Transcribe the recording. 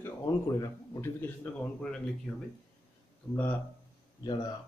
On করে রাখো। নোটিফিকেশানটাকে on করে রাখলে কী হবে, তোমরা যারা